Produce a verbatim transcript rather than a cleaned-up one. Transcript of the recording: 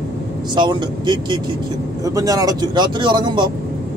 Sound key key key key. ഇതിപ്പം ഞാൻ അടച്ചു. രാത്രി ഉറങ്ങുമ്പം.